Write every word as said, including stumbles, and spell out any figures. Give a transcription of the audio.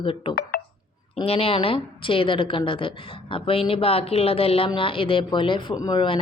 കിട്ടും. ഇങ്ങനെയാണ് ചെയ്തെടുക്കേണ്ടത്. അപ്പോൾ ഇനി ബാക്കിയുള്ളതെല്ലാം ഞാൻ ഇതേപോലെ മുഴുവൻ.